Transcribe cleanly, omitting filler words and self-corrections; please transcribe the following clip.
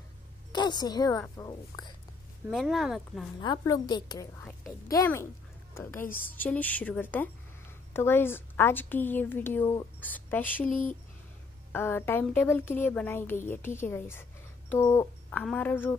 कैसे हो आप लोग? मेरा नाम है कुणाल, आप लोग देख रहे हो hi tech gaming. तो गाइस चलिए शुरू करते हैं। तो गाइस आज की ये video specially time table के लिए बनाई गई है, ठीक है गाइस। तो हमारा जो